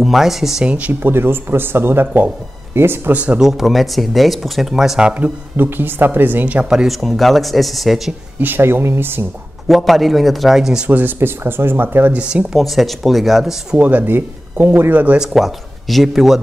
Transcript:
O mais recente e poderoso processador da Qualcomm. Esse processador promete ser 10% mais rápido do que está presente em aparelhos como Galaxy S7 e Xiaomi Mi 5. O aparelho ainda traz em suas especificações uma tela de 5.7 polegadas Full HD com Gorilla Glass 4, GPU.